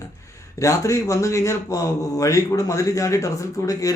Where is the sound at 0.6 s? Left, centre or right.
Left.